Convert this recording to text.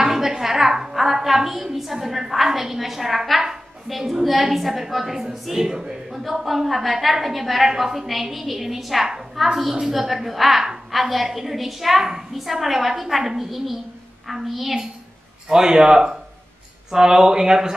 Kami berharap alat kami bisa bermanfaat bagi masyarakat dan juga bisa berkontribusi untuk penghambatan penyebaran COVID-19 di Indonesia. Kami juga berdoa agar Indonesia bisa melewati pandemi ini. Amin. Oh iya, selalu ingat.